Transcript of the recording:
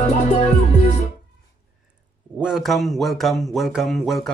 Welcome, welcome, welcome, welcome.